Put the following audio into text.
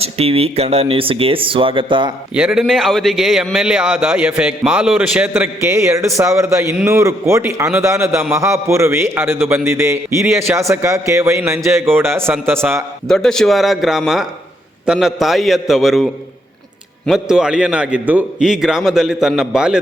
TV Kannada ನ್ಯೂಸ್ಗೆ ಸ್ವಾಗತ. ಎರಡನೇ ಅವಧಿಗೆ ಎಂಎಲ್ಎ ಆದ ಎಫೆಕ್ಟ್. ಮಾಲೂರು ಕ್ಷೇತ್ರಕ್ಕೆ 2200 ಕೋಟಿ ಅನುದಾನದ ಮಹಾಪೂರವೇ ಹರಿದು ಬಂದಿದೆ. ಹಿರಿಯ ಶಾಸಕ ಕೆವೈ ನಂಜೇಗೌಡ ಸಂತಸ. ದೊಡ್ಡಶಿವಾರ ಗ್ರಾಮ ತನ್ನ ತಾಯಿಯ ತವರು ಮತ್ತು ಅಳಿಯನಾಗಿದ್ದು, ಈ ಗ್ರಾಮದಲ್ಲಿ ತನ್ನ ಬಾಲ್ಯದ.